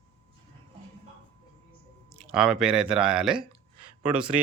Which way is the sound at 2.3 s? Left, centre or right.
Centre.